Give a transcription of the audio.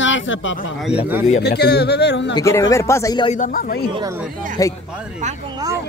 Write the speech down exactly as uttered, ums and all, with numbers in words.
Papá. Mira, Coyuya, mira, ¿Qué quiere beber? Una ¿Qué quiere beber? Pasa, ahí le va a ayudar mano ahí. Hey. Pan con agua.